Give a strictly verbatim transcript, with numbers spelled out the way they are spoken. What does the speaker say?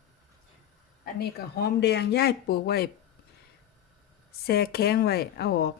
อันนี้ก็หอมแดงยายปลูกไว้ แช่แข็งไว้เอาออก